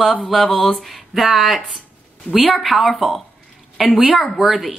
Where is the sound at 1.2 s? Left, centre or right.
Centre.